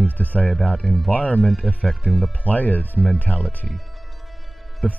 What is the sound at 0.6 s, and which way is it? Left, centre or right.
Speech, left.